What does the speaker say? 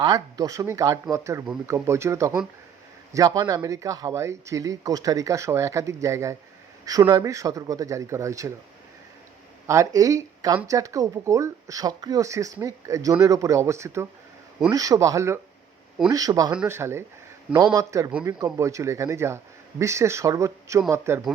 8.8 মাত্রার ভূমিকম্প হয়েছিল। তখন Japan, America, Hawaii, Chile, Costa Rica সহ একাধিক জায়গায় সুনামির সতর্কতা জারি করা হয়েছিল। আর এই কামচাটকা উপকূল সক্রিয় সিসমিক জোনের ওপরে অবস্থিত। 1952 সালে 9 মাত্রার ভূমিকম্প হয়েছিল এখানে, যা বিশ্বের সর্বোচ্চ মাত্রার।